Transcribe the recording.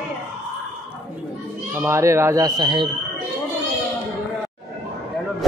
हमारे राजा साहेब।